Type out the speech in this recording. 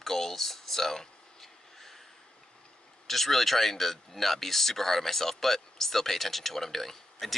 goals. So just really trying to not be super hard on myself, but still pay attention to what I'm doing. I do.